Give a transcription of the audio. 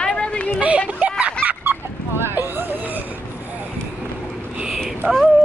I'd rather you look like that. Oh.